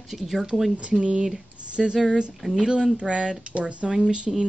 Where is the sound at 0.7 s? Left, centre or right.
Right.